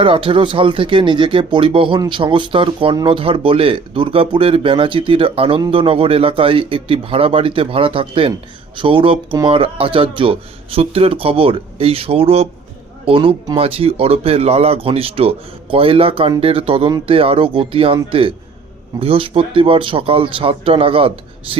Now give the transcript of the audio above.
2018 সাল থেকে নিজেকে পরিবহন সংস্থার কর্ণধার বলে দুর্গাপুরের বেনাচিতির আনন্দনগর এলাকায় একটি ভাড়া বাড়িতে ভাড়া থাকতেন সৌরভ কুমার আচার্য। সূত্রের খবর, এই সৌরভ অনুপ মাঝি ওরফে লালা ঘনিষ্ঠ। কয়লা কাণ্ডের তদন্তে আরও গতি আনতে বৃহস্পতিবার সকাল 7টা নাগাদ।